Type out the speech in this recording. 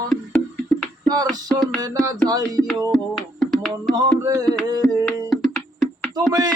তার শোনে না যাইও মনরে। তুমি।